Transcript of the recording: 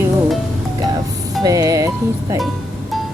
วกาแฟที่ใส่